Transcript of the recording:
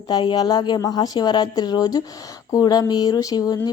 అలాగే మహాశివరాత్రి రోజు కూడా మీరు శివుని.